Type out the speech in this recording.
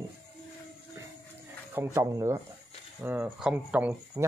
Không trồng nữa, không trồng.